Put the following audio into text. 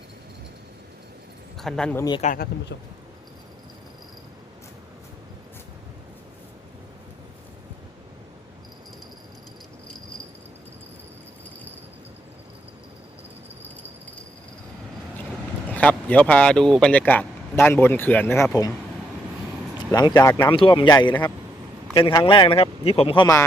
คันนั้นเหมือนมีอาการครับท่านผู้ชม ครับเดี๋ยวพาดูบรรยากาศด้านบนเขื่อนนะครับผม หลังจากน้ำท่วมใหญ่นะครับ เป็นครั้งแรกนะครับ ที่ผมเข้ามา